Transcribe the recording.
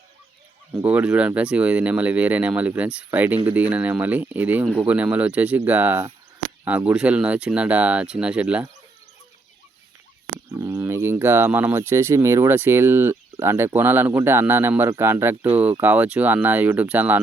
ఇంకొకటి చూడండి ఫ్రెండ్స్, ఇగో ఇది నెమలి, వేరే నెమలి ఫ్రెండ్స్, ఫైటింగ్కి దిగిన నెమలి ఇది. ఇంకొక నెమలి వచ్చేసి గుడిసెలు ఉన్నది, చిన్న షెడ్ల. మీకు ఇంకా మనం వచ్చేసి మీరు కూడా సేల్ అంటే కొనాలనుకుంటే అన్న నెంబర్ కాంటాక్ట్ కావచ్చు. అన్న యూట్యూబ్ ఛానల్.